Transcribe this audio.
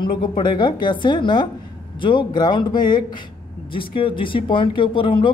हम लोग को पड़ेगा। कैसे ना, जो ग्राउंड में एक जिसी पॉइंट के ऊपर हम लोग।